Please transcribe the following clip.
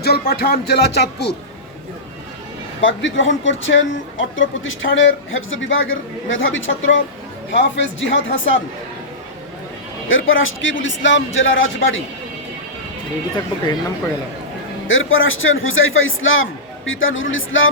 উজ্জ্বল পাঠান, জেলা চাঁদপুর। পাগড়ি গ্রহণ করছেন অত্র প্রতিষ্ঠানের হেফজ বিভাগের মেধাবী ছাত্র হাফেজ জিহাদ হাসান। এরপর আশকিবুল ইসলাম, জেলা রাজবাড়ী। এরপর আসছেন হুজাইফা ইসলাম, পিতা নুরুল ইসলাম।